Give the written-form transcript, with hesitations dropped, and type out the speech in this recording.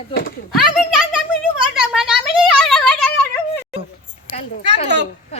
আমি না। কান্দো। কান্দো।